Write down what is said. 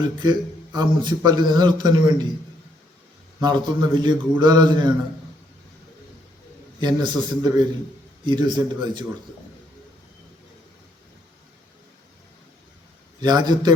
അവർക്ക് ആ മുനിസിപ്പാലിറ്റി നിലനിർത്തുന്നതിന് വേണ്ടി നടത്തുന്ന വലിയ ഗൂഢാലോചനയാണ് NSSന്റെ പേരിൽ 20 സെൻറ്റ് പതിച്ചു കൊടുത്തത്. രാജ്യത്തെ.